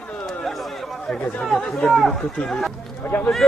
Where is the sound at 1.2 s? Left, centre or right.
Left.